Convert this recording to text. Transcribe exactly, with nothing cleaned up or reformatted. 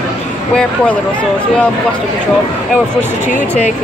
We're poor little souls who have lost control, and we're forced to take.